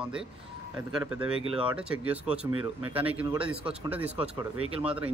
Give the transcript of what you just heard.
ఉంది. ఎందుకంటే పెద్ద వెహికల్ కాబట్టి చెక్ చేసుకోవచ్చు మీరు. మెకానిక్ని కూడా తీసుకొచ్చుకుంటే తీసుకొచ్చుకోడు. వెహికల్ మాత్రం.